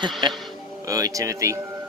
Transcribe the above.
Really, Timothy?